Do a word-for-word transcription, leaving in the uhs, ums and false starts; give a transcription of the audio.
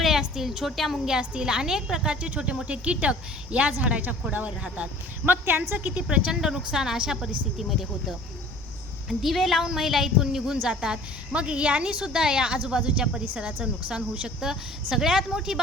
असतील, छोट्या मुंग्या असतील, अनेक प्रकारचे छोटे मोठे कीटक या झाडाच्या खोडावर राहतात. मग त्यांचं किती प्रचंड नुकसान अशा परिस्थितीमध्ये होतं. दिवे लावून महिला इथून निघून जातात, मग यांनीसुद्धा या आजूबाजूच्या परिसराचं नुकसान होऊ शकतं. सगळ्यात मोठी.